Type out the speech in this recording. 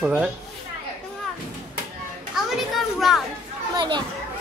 With it. I want to go run. Money.